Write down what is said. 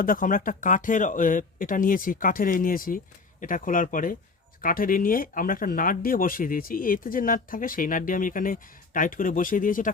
দেখো আমরা একটা কাঠের এটা নিয়েছি, কাঠের এ নিয়েছি। এটা খোলার পরে কাঠের এ নিয়ে আমরা একটা নাট দিয়ে বসিয়ে দিয়েছি। এতে যে নাট থাকে সেই নাট দিয়ে আমি এখানে টাইট করে বসিয়ে দিয়েছি। এটা।